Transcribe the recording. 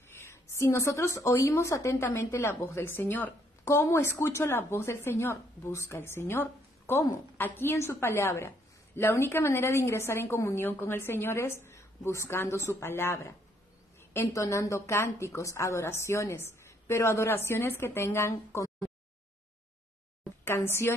Si nosotros oímos atentamente la voz del Señor, ¿cómo escucho la voz del Señor? Busca al Señor. ¿Cómo? Aquí en su palabra. La única manera de ingresar en comunión con el Señor es buscando su palabra, entonando cánticos, adoraciones, pero adoraciones que tengan canciones.